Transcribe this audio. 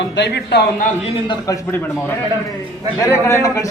ದಯವಿಟ್ಟು ಅವನ್ನ ಲೀನಿಂದ ಕಳಿಸ್ಬಿಡಿ ಮೇಡಮ್, ಅವರ ಬೇರೆ ಕಡೆಯಿಂದ ಕಳಿಸಿ.